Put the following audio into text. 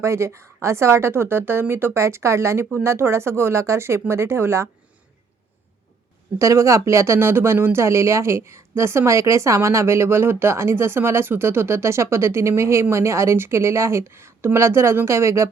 पाहिजे असं वाटत होतं, तर मी तो पॅच काढला आणि पुन्हा थोडासा गोलाकार शेपमध्ये ठेवला. तर बघा, आपले आता नथ बनवून झालेले आहे. जसं माझ्याकडे सामान अवेलेबल होतं आणि जसं मला सुचत होतं तशा पद्धतीने मी हे मणी अरेंज केलेले आहेत. तुम्हाला जर अजून काही वेगळ्या